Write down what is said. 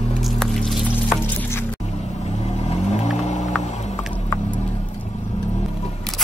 (no speech)